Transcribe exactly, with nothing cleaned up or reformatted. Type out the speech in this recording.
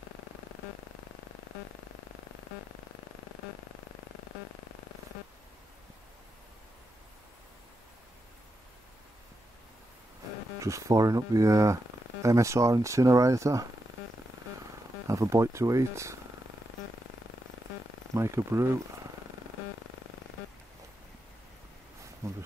Just firing up the uh, M S R incinerator. Have a bite to eat. Make a brew. I'll just